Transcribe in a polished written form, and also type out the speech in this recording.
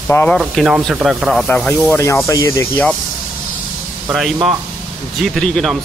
Power के नाम से ट्रैक्टर आता है भाई। और यहाँ पे ये देखिए आप प्राइमा G3 के नाम।